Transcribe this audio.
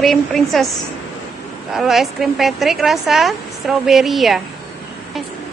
Krim Princess. Kalau es krim Patrick rasa strawberry ya.